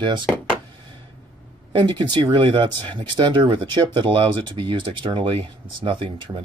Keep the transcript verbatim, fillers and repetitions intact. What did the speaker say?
Disk. And you can see really that's an extender with a chip that allows it to be used externally. It's nothing tremendous.